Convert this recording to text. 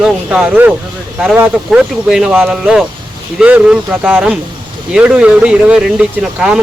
ఉంటారు. తర్వాత కోర్టుకు పోయిన వాళ్ళల్లో ఇదే రూల్ ప్రకారం 7/7/22 ఇచ్చిన కామన్.